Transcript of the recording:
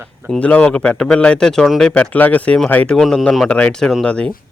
ఇందులో ఒక పెట్టబిల్ల అయితే చూడండి, పెట్టలాగా సేమ్ హైట్ కూడా ఉందన్నమాట. రైట్ సైడ్ ఉంది అది.